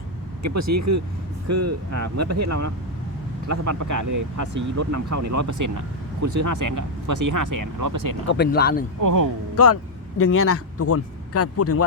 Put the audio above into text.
เก็บภาษีคือเหมือนประเทศเราเนาะ รัฐบาลประกาศเลยภาษีรถนำเข้าใน100%นะคุณซื้อ500,000ก็ภาษี500,000 100% ก็เป็นล้านหนึ่ง โอ้โห ก็อย่างเงี้ยนะทุกคนก็พูดถึงว่า